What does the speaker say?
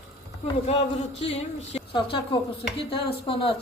Bunu kavuracağım. Salça kokusu gider, ıspanak.